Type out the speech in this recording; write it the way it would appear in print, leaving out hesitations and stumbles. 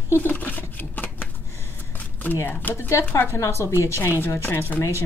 Yeah, but the Death card can also be a change or a transformation.